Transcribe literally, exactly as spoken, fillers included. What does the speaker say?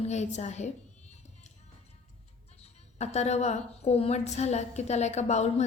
घ्यायचा आहे. आता रवा कोमट झाला की त्याला एका बाउलमध्ये.